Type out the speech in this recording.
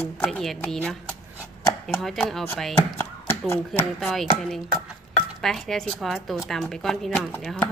ละเอียดดีเนาะ เดี๋ยวเราจั่งเอาไปปรุงเครื่องต่ออีกเทื่อนึง ไป เดี๋ยวสิขอตัวตำไปก่อนพี่น้อง เดี๋ยวเรา